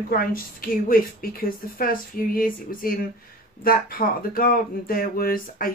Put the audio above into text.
Grange Skew Whiff because the first few years it was in that part of the garden, there was a